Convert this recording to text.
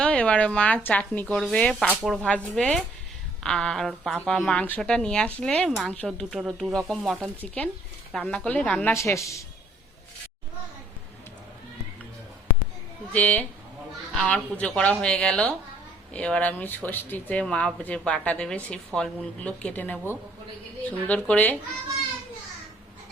এবারে মা চাটনি করবে, পাঁপড় ভাজবে, আর পাপা মাংসটা নিয়ে আসলে মাংস দুটো দু রকম মটন চিকেন রান্না করলে রান্না শেষ। যে আমার পুজো করা হয়ে গেল। এবার আমি ষষ্ঠীতে মা যে বাটা দেবে সেই ফলমূলগুলো কেটে নেব সুন্দর করে।